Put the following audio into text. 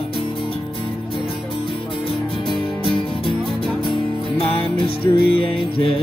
My mystery angel.